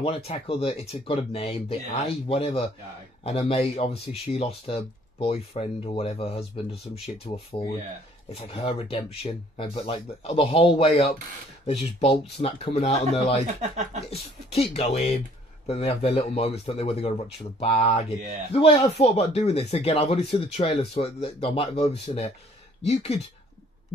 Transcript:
Want to tackle the, it's got a name, the I whatever. Yeah. And her mate, obviously, she lost her boyfriend or whatever, husband or some shit to a fall. Yeah. It's like her redemption. But like the whole way up, there's just bolts and that coming out, and they're like, keep going. But they have their little moments, don't they, where they got to rush for the bag. And the way I thought about doing this, again, I've already seen the trailer, so I might have overseen it. You could.